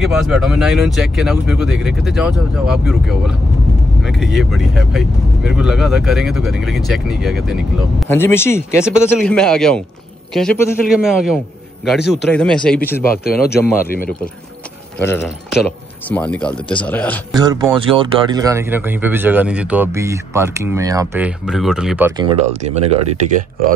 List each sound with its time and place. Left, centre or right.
0.0 s speech: centre
13.1 s speech: left
15.0 s speech: centre
17.4 s speech: centre